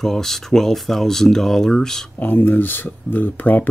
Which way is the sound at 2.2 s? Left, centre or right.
Left.